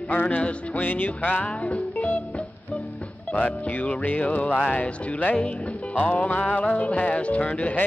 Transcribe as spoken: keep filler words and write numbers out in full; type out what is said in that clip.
Earnest when you cry. But you'll realize too late, all my love has turned to hate.